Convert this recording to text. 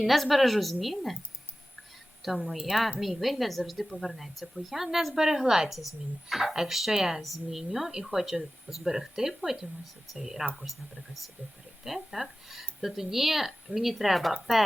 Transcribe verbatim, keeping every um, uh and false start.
Не збережу зміни, то моя, мій вигляд завжди повернеться, бо я не зберегла ці зміни. А якщо я зміню і хочу зберегти потім ось цей ракурс, наприклад, сюди перейти, так, то тоді мені треба.